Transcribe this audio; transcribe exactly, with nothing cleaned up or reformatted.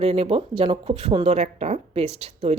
নেব যেন খুব সুন্দর একটা পেস্ট তৈরি।